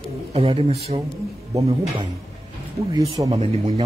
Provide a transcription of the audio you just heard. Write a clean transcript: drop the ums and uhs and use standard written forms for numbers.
Awurade mesrɛ wo, bɔ me ho ban. Wowie so ama me animuonyam.